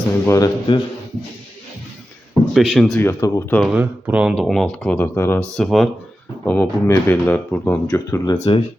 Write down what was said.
İbarətdir. 5-ci yataq otağı. Buranın da 16 kvadrat ərazisi var. Amma bu mebellər buradan götürüləcək.